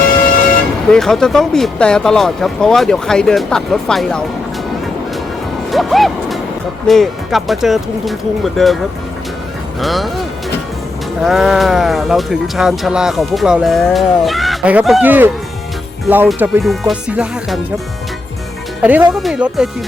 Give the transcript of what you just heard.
นี่เขาจะต้องบีบแต่ตลอดครับ เพราะว่าเดี๋ยวใครเดินตัดรถไฟเรา ครับนี่กลับมาเจอทุงทุงทุงเหมือนเดิมครับ เราถึงชานชาลาของพวกเราแล้วไปครับเมื่อกี้ เราจะไปดูก็อดซิลล่ากันครับ อันนี้เขาก็มีรถ ATV